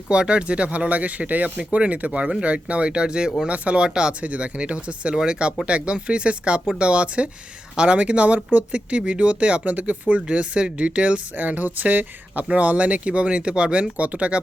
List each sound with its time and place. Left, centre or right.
0.1 s speech: right
3.5 s speech: right
3.8 s speech: right
4.2 s speech: right
11.3 s speech: right
13.9 s speech: right